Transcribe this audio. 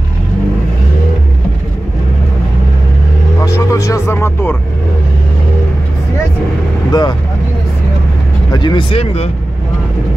А что тут сейчас за мотор? Здесь? Да. 1,7. 1,7, да? Да.